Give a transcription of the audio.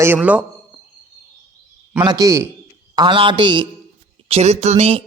ఆలయంలో మనకి ఆనాటి చరిత్రని,